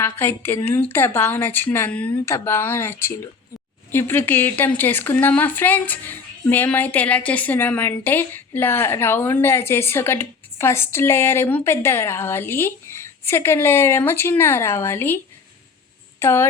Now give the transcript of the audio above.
నాకైతే ఎంత బాగా నచ్చింది, అంత బాగా నచ్చింది. ఇప్పుడు కిరీటం చేసుకుందామా ఫ్రెండ్స్? మేమైతే ఎలా చేస్తున్నామంటే ఇలా రౌండ్గా చేసి ఒకటి ఫస్ట్ లేయర్ ఏమో పెద్దగా రావాలి, సెకండ్ లేయర్ ఏమో చిన్నగా రావాలి, థర్డ్.